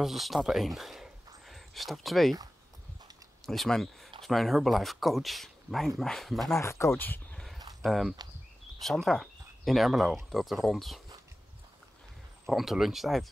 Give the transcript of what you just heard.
Dat is stap 1. Stap 2 is mijn Herbalife coach, mijn eigen coach, Sandra in Ermelo. Dat rond de lunchtijd.